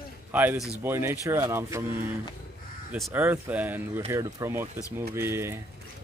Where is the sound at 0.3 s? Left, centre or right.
Centre.